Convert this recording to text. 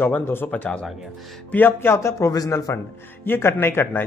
54,250 आ गया। पीएफ क्या होता है? प्रोविजनल फंड, ये कटना ही कटना है।